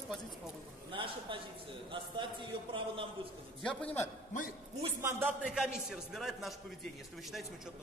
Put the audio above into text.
Позиция по выборам. Наша позиция. Оставьте ее право нам высказаться. Я понимаю. Мы... Пусть мандатная комиссия разбирает наше поведение, если вы считаете, мы что-то